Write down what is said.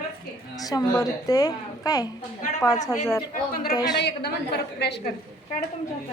100 ते काय 5000 कॅश. एकदम परत क्रॅश कर. काढा तुमच्या.